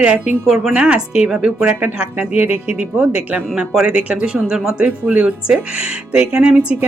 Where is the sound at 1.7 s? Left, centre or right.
Right.